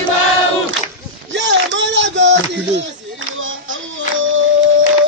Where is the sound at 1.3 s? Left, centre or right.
Right.